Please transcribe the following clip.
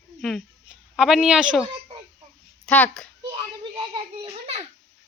আবার নিয়ে আসো। থাক।